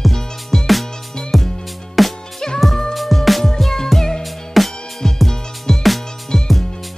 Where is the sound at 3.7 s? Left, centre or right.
Centre.